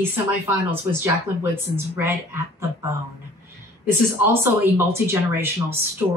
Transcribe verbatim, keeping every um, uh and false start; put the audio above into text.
Semifinals was Jacqueline Woodson's Red at the Bone. This is also a multi-generational story.